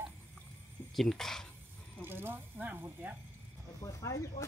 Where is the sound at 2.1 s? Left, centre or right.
Right.